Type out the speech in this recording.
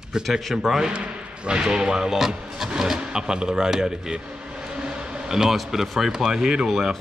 Protection braid runs all the way along and up under the radiator here. A nice bit of Freeplay here to allow